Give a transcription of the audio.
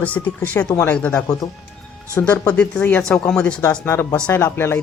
परिस्थिती कशी आहे तुम्हाला एकदा दाखवतो. सुंदर पद्धतीचं या चौकामध्ये सुद्धा असणार बसायला आपल्याला.